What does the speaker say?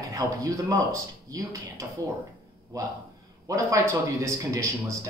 Can help you the most, you can't afford. Well, what if I told you this condition was